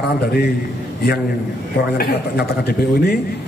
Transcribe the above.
Dari yang orang yang nyatakan DPO ini.